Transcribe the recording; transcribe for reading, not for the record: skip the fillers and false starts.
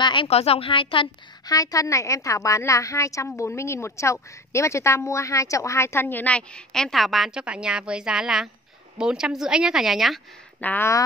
Và em có dòng hai thân. Hai thân này em Thảo bán là 240.000 một chậu. Nếu mà chúng ta mua hai chậu hai thân như này, em Thảo bán cho cả nhà với giá là 450 nhá cả nhà nhá. Đó.